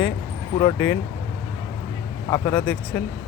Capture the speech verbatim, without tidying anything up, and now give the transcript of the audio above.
পুরো ড্রেন আপনারা দেখছেন।